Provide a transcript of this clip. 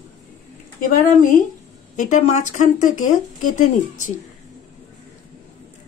এবার আমি এটা মাঝখান থেকে কেটে নিচ্ছি।